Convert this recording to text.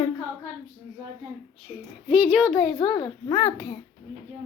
Kalkar mısın zaten şey Videodayız oğlum. Ne yapayım? Video.